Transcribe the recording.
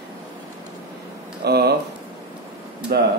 Of the